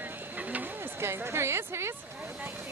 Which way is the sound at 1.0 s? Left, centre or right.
Right.